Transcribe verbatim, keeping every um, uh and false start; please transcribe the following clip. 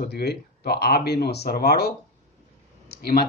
શોધવી હોય તો આ બેનો સરવાળો, એમાં.